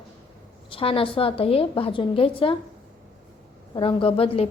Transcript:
छान असं आता हे भाजून घ्यायचं. रंग बदले.